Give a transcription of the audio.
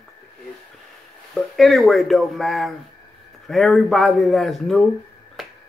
But anyway, though, man, for everybody that's new,